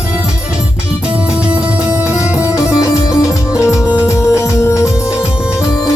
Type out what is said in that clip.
(no speech)